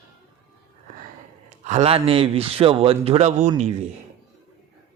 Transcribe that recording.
అలానే విశ్వవంద్యుడవు నీవే.